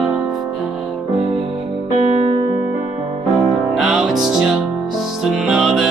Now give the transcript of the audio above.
That way. But now it's just another.